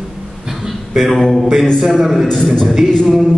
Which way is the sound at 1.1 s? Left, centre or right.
Centre.